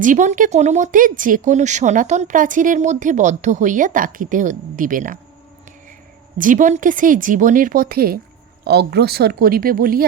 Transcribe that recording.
জীবনকে কোনো মতে যে কোনো সনাতন প্রাচীরের মধ্যে বদ্ধ হইয়া তাকিতে দিবে না। জীবনকে সেই জীবনের পথে অগ্রসর করিবে বলিয়া।